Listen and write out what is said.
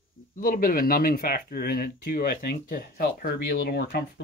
A little bit of a numbing factor in it too, I think, to help her be a little more comfortable.